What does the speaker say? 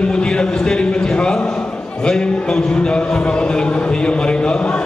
المديرة المستري فتيحة غير موجودة كما قلنا لكم، هي مريضة.